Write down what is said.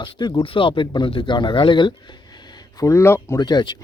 First goods operate பண்ணுறதுக்கான வேலைகள் ஃபுல்லாக முடிச்சாச்சு.